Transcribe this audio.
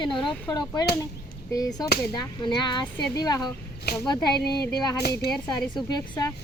એનો રોપ થોડો પડ્યો ને તે સોંપેદા. અને આ છે દિવાહો, તો બધાયની દિવાહાની ઢેર સારી શુભેચ્છા.